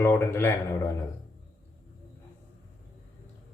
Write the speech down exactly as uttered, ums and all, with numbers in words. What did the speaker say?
ലോഡിന്റെ ലൈനാണ് ഇവിടെ വന്നത്.